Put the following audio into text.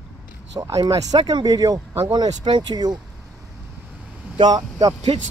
So in my second video, I'm going to explain to you the pitch.